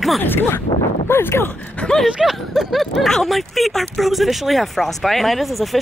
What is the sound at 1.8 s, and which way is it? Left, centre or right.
Speech, left.